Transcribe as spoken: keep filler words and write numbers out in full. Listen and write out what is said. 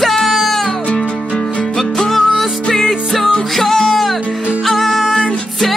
Down. My pulse beats so hard.